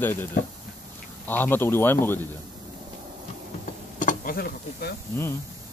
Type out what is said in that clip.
네. 아, 맞다. 우리 와인 먹어야 되지. 마사를 갖고 올까요? 음.